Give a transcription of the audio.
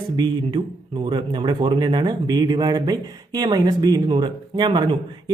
B into 100. നമ്മുടെ formula എന്താണ്? B divided by A minus B into 100. ഞാൻ പറഞ്ഞു.